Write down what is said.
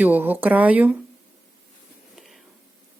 Цього краю.